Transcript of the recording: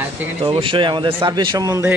তো অবশ্যই আমাদের সার্ভিস সম্বন্ধে।